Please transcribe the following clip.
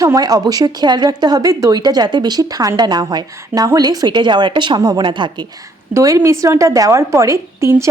সময় অবশ্যই খেয়াল রাখতে হবে দইটা যাতে বেশি ঠান্ডা না হয়, না হলে ফেটে যাওয়ার একটা সম্ভাবনা থাকে। দইয়ের মিশ্রণটা দেওয়ার পরে 3-4